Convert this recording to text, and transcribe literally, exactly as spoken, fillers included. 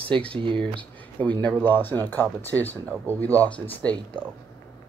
Six years, and we never lost in a competition though. But we lost in state though.